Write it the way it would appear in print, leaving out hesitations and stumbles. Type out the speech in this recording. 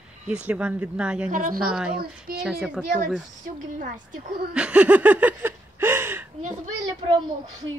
Если вам видна, я не знаю. Сейчас я попробую. Всю гимнастику. Не забыли про мокрый.